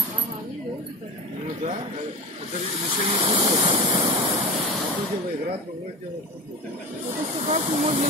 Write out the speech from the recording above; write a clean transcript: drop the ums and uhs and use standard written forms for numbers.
Ага, они люди. Ну да, это начальник футбола. Одно дело игра, другое дело футбол. Эту собаку можно.